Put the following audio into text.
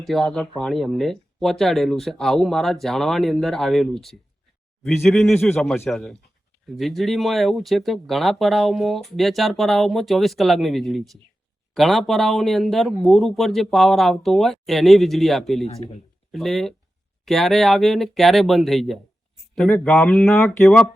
ત્યાં આગળ પાણી અમને પહોંચાડેલું છે. આવું મારા જાણવાની અંદર આવેલું છે. વીજળીની શું સમસ્યા છે? વીજળીમાં એવું છે કે ઘણા પરાઓમાં, બે ચાર પરાઓમાં 24 કલાકની વીજળી છે. ઘણા પરાઓની અંદર બોર ઉપર જે પાવર આવતો હોય એની વીજળી આપેલી છે, એટલે ક્યારે આવે અને ક્યારે બંધ થઈ જાય. તમે ગામના કેવા